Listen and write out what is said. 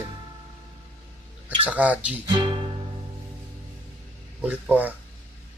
At saka G. Ulit po ha.